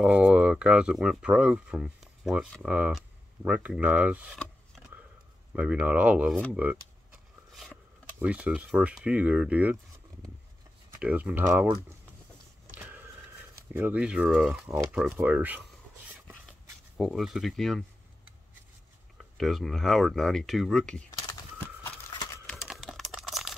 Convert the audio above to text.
All guys that went pro from what I recognize. Maybe not all of them, but at least those first few there did. Desmond Howard. Yeah, these are all pro players. What was it again? Desmond Howard, 92 rookie.